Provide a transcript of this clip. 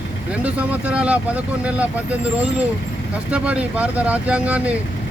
2 సంవత్సరాల 11 నెలల 18 రోజులు కష్టపడి భారత రాజ్యాంగాన్ని